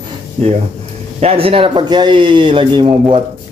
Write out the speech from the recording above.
Iya. Ya, di sini ada Pak Kiai lagi mau buat.